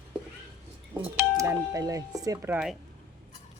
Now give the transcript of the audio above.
ดันไปเลยเรียบร้อย